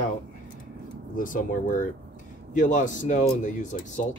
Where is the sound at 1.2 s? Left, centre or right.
Left.